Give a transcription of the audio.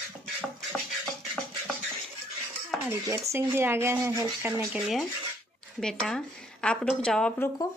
अनिकेत सिंह भी आ गए हैं हेल्प करने के लिए। बेटा आप रुक जाओ, आप रुको।